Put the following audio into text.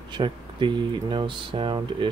Check the no sound.